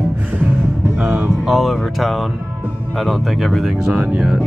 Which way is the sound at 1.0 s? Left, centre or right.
Right.